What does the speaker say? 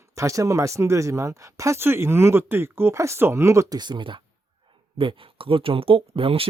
다시 한번 말씀드리지만 팔 수 있는 것도 있고 팔 수 없는 것도 있습니다. 네, 그걸 좀 꼭 명심.